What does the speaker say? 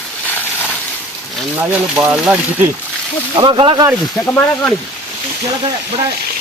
നന്നായി ഒന്ന് വെള്ളം അടിച്ചിട്ട് ആ മക്കളെ കാണിക്കും, ചെക്കന്മാരെ കാണിക്കും. കുട്ടികളൊക്കെ ഇവിടെ.